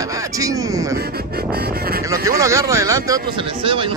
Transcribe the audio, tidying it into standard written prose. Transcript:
Ching. En lo que uno agarra adelante, otro se le ceba y no.